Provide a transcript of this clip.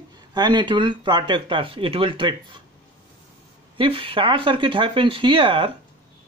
and it will protect us, it will trip. If short circuit happens here,